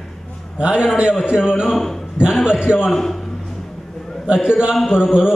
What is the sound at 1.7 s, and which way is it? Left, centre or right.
Speech, centre.